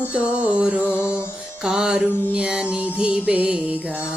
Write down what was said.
ತೋರೋ ಕಾರುಣ್ಯ ನಿಧಿ ಬೇಗ.